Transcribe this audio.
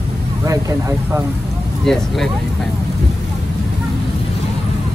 Where can I find? Yes, where can you find?